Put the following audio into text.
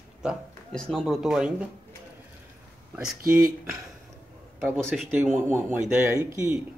Tá? Esse não brotou ainda, mas que para vocês terem uma ideia aí que